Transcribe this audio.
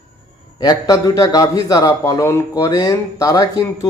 একটা দুইটা গাভী যারা পালন করেন তারা কিন্তু